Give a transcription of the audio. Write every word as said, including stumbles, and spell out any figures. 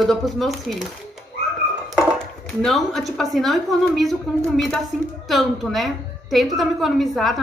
Eu dou pros meus filhos. Não, tipo assim, não economizo com comida assim tanto, né? Tento dar uma economizada.